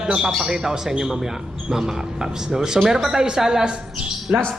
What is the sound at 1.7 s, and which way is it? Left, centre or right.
Speech, centre.